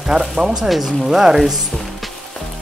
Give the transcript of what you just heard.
Vamos a desnudar esto.